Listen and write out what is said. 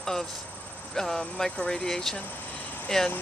of microradiation, and